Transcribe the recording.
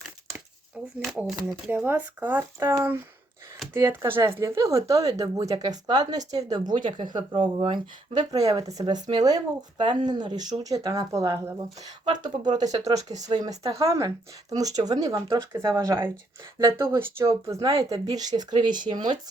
Овни, овни. Для вас карта дев'ятка жезлів. Ви готові до будь-яких складностей, до будь-яких випробувань. Ви проявите себе сміливо, впевнено, рішуче та наполегливо. Варто поборотися трошки зі своїми страхами, тому що вони вам трошки заважають. Для того, щоб, знаєте, більш яскравіші емоції.